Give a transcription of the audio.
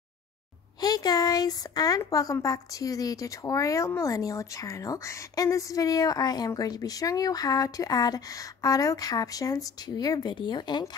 Hey guys, and welcome back to the Tutorial Millennial channel. In this video, I am going to be showing you how to add auto captions to your video in